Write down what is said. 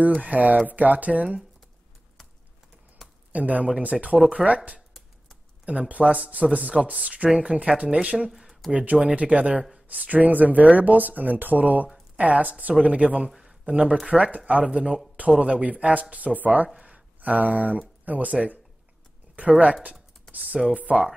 Have gotten, and then we're going to say total correct, and then plus, so this is called string concatenation. We are joining together strings and variables, and then total asked. So we're going to give them the number correct out of the total that we've asked so far. And we'll say correct so far.